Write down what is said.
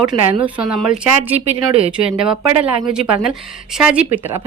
ഉണ്ടായിരുന്നു. സോ നമ്മൾ ChatGPTനോട് ചോദിച്ചു, എന്റെ പപ്പയുടെ ലാംഗ്വേജ് പറഞ്ഞാൽ ഷാജി പീറ്റർ. അപ്പോൾ